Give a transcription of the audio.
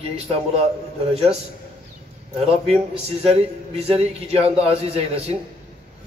İstanbul'a döneceğiz. Rabbim sizleri, bizleri iki cihanda aziz eylesin.